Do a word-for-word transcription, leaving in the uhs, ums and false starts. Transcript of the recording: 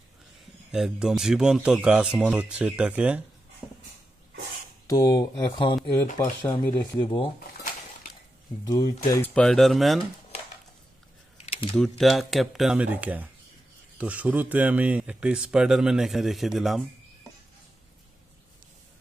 একদম জীবন্ত গাছ মনে হচ্ছে এটাকে। তো এখন এর পাশে আমি রেখে দেব দুইটা স্পাইডারম্যান, দুইটা ক্যাপ্টেন আমেরিকা। তো শুরুতে আমি একটা স্পাইডারম্যান এখানে রেখে দিলাম।